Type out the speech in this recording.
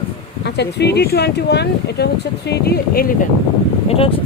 আচ্ছা, 3D 21, এটা হচ্ছে 3D 11, এটা হচ্ছে।